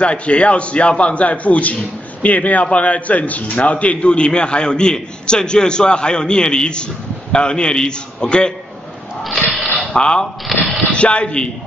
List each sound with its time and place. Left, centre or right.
0.0 s a man's voice: left
9.9 s a man's voice: centre
10.2 s a sound: centre
10.9 s a man's voice: left